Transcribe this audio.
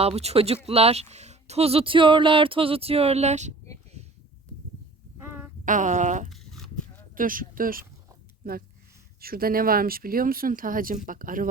Bu çocuklar tozutuyorlar, tozutuyorlar. Aa, dur dur. Bak şurada ne varmış biliyor musun Tahacığım? Bak arı.